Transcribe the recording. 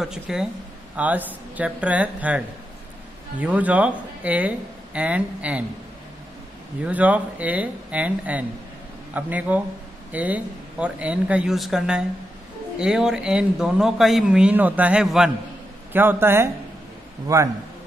हो चुके हैं। आज चैप्टर है third, use of a and an. Use of a and an. अपने को ए और एन का यूज करना है। ए और एन दोनों का ही मीन होता है 1। क्या होता है? 1।